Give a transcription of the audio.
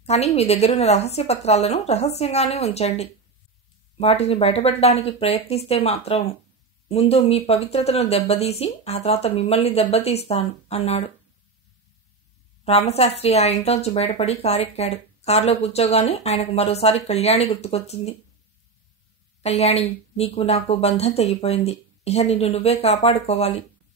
కానీ మీ దగ్గరున్న రహస్య పత్రాలను రహస్యంగానే ఉంచండి. వాటిని బయటపెట్టడానికి ప్రయత్నిస్తే మాత్రం ముందు మీ పవిత్రతను దెబ్బతీసి ఆ తర్వాత మిమ్మల్ని దెబ్బతీస్తాను అన్నాడు. రామశాస్త్రి ఆ ఇంట్లోంచి బయటపడి కారెక్కాడు. కారులో కూర్చోగానే ఆయనకు మరోసారి కళ్యాణి గుర్తుకొచ్చింది. కళ్యాణి, నీకు నాకు బంధం తెగిపోయింది. ఇహ నిన్ను నువ్వే కాపాడుకోవాలి.